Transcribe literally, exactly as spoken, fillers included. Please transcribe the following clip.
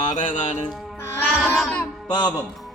പാഠം ഏതാണ്? പാപം.